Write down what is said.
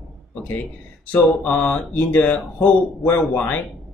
Okay, so in the whole worldwide,